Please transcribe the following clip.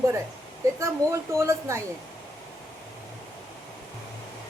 आहे, त्याचा मोल तोलच नाही आहे.